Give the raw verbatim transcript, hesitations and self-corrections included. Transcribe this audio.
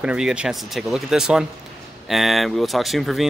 Whenever you get a chance to take a look at this one. And we will talk soon, Praveen.